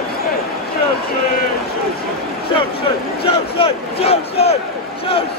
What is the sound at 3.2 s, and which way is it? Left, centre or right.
Battle cry, centre.